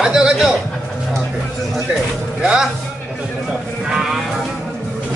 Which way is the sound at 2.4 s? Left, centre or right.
Centre.